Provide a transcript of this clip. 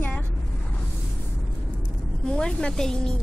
Moi, je m'appelle Émilie.